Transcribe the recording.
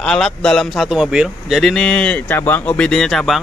Alat dalam satu mobil. Jadi ini cabang, OBD-nya cabang.